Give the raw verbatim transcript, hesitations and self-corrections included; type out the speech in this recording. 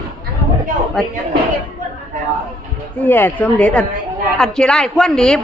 วัด สี่แยกสมเด็จอัดอัดชีไร่ควรดี